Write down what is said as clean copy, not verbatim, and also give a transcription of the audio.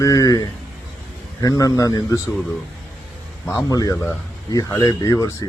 ಹೆಣ್ಣನ್ನ ನಿಂದಿಸುವುದು ಮಾಮೂಲಿ ಅಲ್ಲ. ಈ ಹಳೆ ಬೇವರ್ಸಿ.